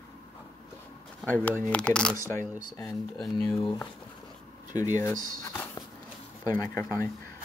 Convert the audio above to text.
I really need to get a new stylus and a new 2DS. Play Minecraft on it.